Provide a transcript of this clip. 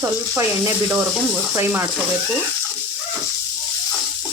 ಸ್ವಲ್ಪ ಎಣ್ಣೆ ಬಿಡೋವರೆಗೂ ಫ್ರೈ ಮಾಡ್ಕೋಬೇಕು.